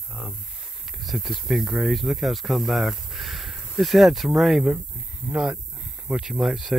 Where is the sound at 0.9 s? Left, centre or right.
Centre.